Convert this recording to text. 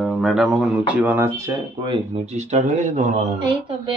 Madam এখন লুচি বানাচ্ছে। কই লুচি স্টার্ট হয়ে গেছে তোমার বানানো? এই তো।